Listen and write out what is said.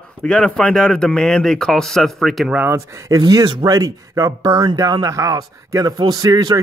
We got to find out if the man they call Seth freaking Rollins, if he is ready to burn down the house. Again, the full series right